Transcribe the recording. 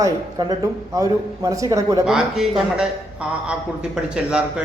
കണ്ടിട്ടും ആ ഒരു മനസ്സിൽ കിടക്കൂല. ബാക്കി ഞങ്ങളുടെ ആ കൂട്ടത്തിൽ പഠിച്ച എല്ലാവർക്കും.